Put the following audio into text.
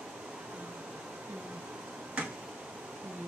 (no speech)